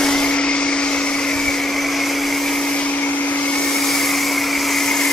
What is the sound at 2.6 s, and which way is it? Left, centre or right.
Vehicle, left.